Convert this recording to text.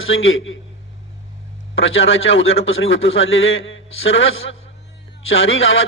प्रसंगी प्रचाराच्या उद्घाटन प्रसंगी उपस्थित असलेले सर्वच चारी गावात.